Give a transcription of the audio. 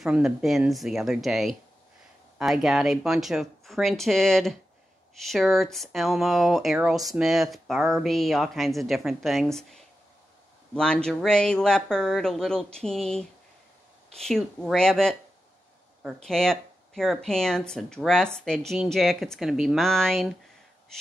From the bins the other day. I got a bunch of printed shirts, Elmo, Aerosmith, Barbie, all kinds of different things. Lingerie, leopard, a little teeny cute rabbit or cat, pair of pants, a dress. That jean jacket's going to be mine.